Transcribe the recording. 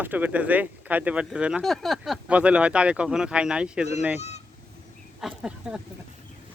কষ্ট করতেছে, খাইতে পারতেছে না। বছরে হয়তো আগে কখনো খাই নাই, সেজন্য।